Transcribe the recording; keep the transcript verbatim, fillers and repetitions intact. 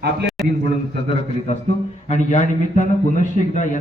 आपल्या दिन म्हणून साजरा करीत असतो आणि या निमित्तानं पुनश्च एकदा या.